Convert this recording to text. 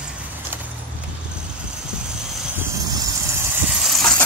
(no speech)